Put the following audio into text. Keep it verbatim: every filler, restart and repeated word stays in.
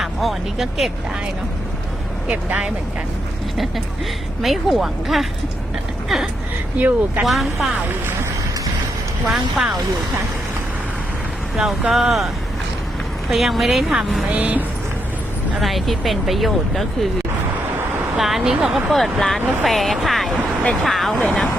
ามอ่อนนี่ก็เก็บได้เนาะ เก็บได้เหมือนกัน ไม่ห่วงค่ะ อยู่กันว่างเปล่าอยู่นะ ว่างเปล่าอยู่ค่ะ เราก็ก็ยังไม่ได้ทำไอ้อะไรที่เป็นประโยชน์ก็คือ ร้านนี้เขาก็เปิดร้านกาแฟขายแต่เช้าเลยนะ